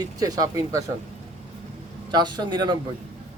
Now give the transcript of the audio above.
দিচ্ছে শাফিন ফ্যাশন 499।